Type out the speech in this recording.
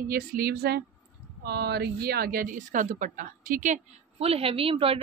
ये स्लीव्स हैं और ये आ गया जी इसका दुपट्टा, ठीक है। Full heavy embroidered.